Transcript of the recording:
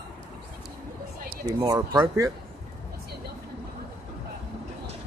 Be more appropriate.